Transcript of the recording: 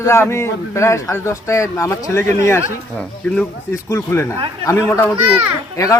আমি প্রায় 10:30টায় আমার ছেলেকে নিয়ে আসি, কিন্তু স্কুল খুলে না। আমি মোটামুটি 11।